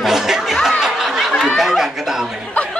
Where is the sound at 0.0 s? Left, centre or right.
Centre.